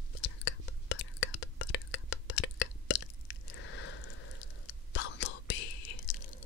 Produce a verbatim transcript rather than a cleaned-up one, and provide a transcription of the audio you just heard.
Buttercup, buttercup, buttercup, buttercup. Bumblebee.